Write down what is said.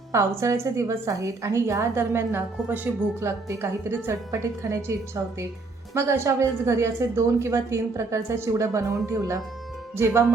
पावसाळ्याचे दिवस आहेत आणि या दरम्यान ना खूप अशी भूक लागते, काहीतरी चटपटीत खाण्याची इच्छा होते. मग अशा वेळेस घरी असे 2 किंवा 3 प्रकारचा चिवडा बनवून ठेवला, जेव्हा.